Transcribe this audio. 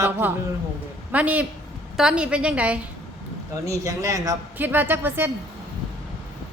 บ่พ่อ มานี่ตอนนี้เป็นจังได ตอนนี้แข็งแรงครับ คิดว่าจักเปอร์เซ็นต์?